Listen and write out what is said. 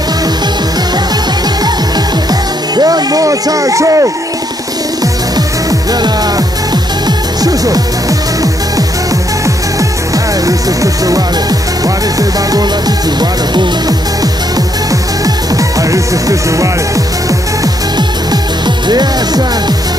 One more time, two. Yeah, Susu. Hey, this is Mr. Wally. Wally say Bagola Titi Wally Boom. Hey, this is Mr. Wally. Yes, sir.